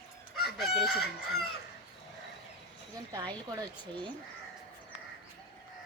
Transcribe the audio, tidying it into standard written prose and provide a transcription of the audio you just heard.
దగ్గరే చూపించాను. ఇదిగోండి కాయలు కూడా వచ్చాయి.